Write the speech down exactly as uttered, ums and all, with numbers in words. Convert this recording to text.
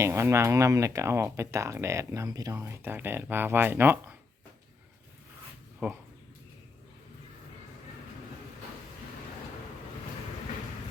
งมันวางนำแล้วก็เอาออกไปตากแดดนำพี่น้องตากแดดว่าไว้เนาะ โอ้